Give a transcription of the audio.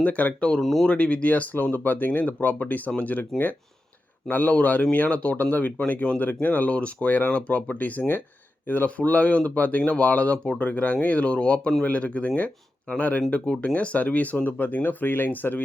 வந்து கரெக்டாக ஒரு 100 அடி வித்தியாசத்தில் வந்து பார்த்தீங்கன்னா இந்த ப்ராப்பர்ட்டிஸ் அமைஞ்சிருக்குங்க. நல்ல ஒரு அருமையான தோட்டம் தான் விற்பனைக்கு வந்திருக்குங்க. நல்ல ஒரு ஸ்கொயரான ப்ராப்பர்ட்டிஸுங்க. இதில் ஃபுல்லாகவே வந்து பார்த்தீங்கன்னா வாழை தான் போட்டிருக்கிறாங்க. இதில் ஒரு ஓப்பன் வெல் இருக்குதுங்க. ஆனால் ரெண்டு கூட்டுங்க. சர்வீஸ் வந்து பார்த்தீங்கன்னா free line service.